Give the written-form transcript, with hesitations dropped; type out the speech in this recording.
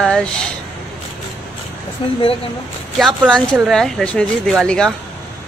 मेरा कैमरा। क्या प्लान चल रहा है रश्मि जी दिवाली का?